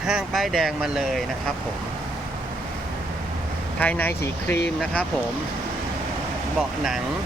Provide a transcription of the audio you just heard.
ห้างป้ายแดงมาเลยนะครับผม ภายในสีครีมนะครับผม เบาะหนัง